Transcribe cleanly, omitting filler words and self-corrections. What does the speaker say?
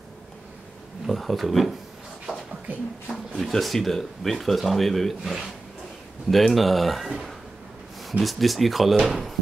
How's the weight? Okay. We just see the weight first. Huh? Wait, wait, wait. Then this e-collar.